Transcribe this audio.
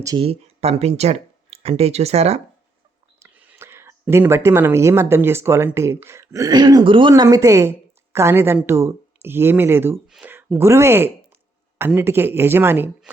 పంపించాడు. అంటే చూసారా, దీన్ని బట్టి మనం ఏం అర్థం చేసుకోవాలంటే గురువుని నమ్మితే కానిదంటూ ఏమీ లేదు. గురువే అన్నిటికీ యజమాని.